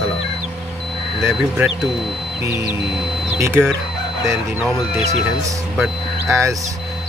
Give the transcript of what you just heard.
Color. They have been bred to be bigger than the normal Desi hens, but as